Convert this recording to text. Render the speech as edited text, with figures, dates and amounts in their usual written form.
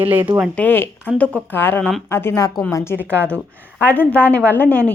లేదు అంటే అందుకు కారణం అది నాకు మంచిది కాదు, అది దానివల్ల నేను.